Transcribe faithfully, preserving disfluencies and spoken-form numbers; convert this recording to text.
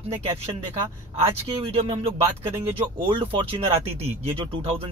आपने कैप्शन देखा। आज के वीडियो में हम लोग बात करेंगे जो ओल्ड फॉर्च्यूनर आती थी, ये जो दो हज़ार।